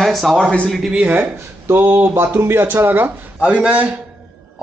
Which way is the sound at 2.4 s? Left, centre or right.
Right.